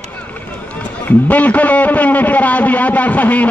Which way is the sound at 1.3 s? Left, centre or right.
Left.